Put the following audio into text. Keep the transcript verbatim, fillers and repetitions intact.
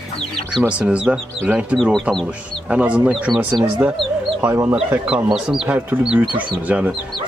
Kümesinizde renkli bir ortam oluşsun. En azından kümesinizde hayvanlar tek kalmasın, her türlü büyütürsünüz. Yani.